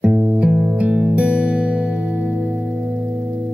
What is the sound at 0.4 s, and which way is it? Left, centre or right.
Music, centre.